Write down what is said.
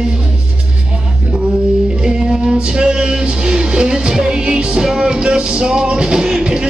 My intent, the taste of the salt in the